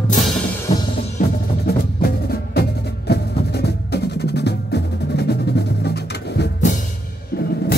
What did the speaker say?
(no speech)